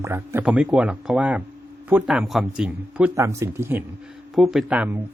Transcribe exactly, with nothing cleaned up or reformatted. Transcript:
รัก แต่ผมไม่กลัวหรอกเพราะว่าพูดตามความจริง พูดตามสิ่งที่เห็น พูดไปตาม